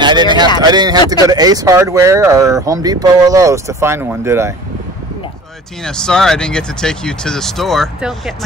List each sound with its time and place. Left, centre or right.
0.0 s speech: centre
5.9 s speech: centre